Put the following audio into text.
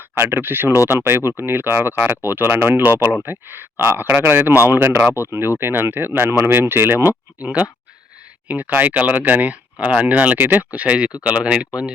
ఆ డ్రిప్ సిస్టంలో తన పైపు నీళ్ళు కారకపోవచ్చు, అలాంటివన్నీ లోపాలు ఉంటాయి. అక్కడక్కడ అయితే మామూలుగానే డ్రాప్ అవుతుంది, ఎవరికైనా అంతే, దాన్ని మనం ఏం చేయలేము. ఇంకా కాయ కలర్ కానీ అలా అన్ని దానికైతే సైజుకి కలర్ కానీ.